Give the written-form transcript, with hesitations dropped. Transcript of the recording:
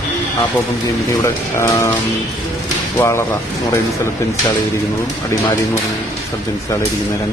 App open ചെയ്യുമ്പോൾ ഇവിടെ വാളറ എന്ന് പറയുന്ന സ്ഥലത്ത് ഇൻസ്റ്റാൾ ചെയ്തിരിക്കുന്നതും അടിമാലി എന്ന് പറയുന്ന സ്ഥലത്ത് ഇൻസ്റ്റാൾ ചെയ്തിരിക്കുന്ന രണ്ട്.